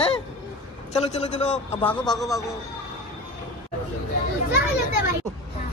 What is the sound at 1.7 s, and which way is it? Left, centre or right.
Speech, centre.